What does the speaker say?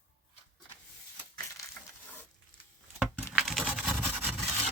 (no speech)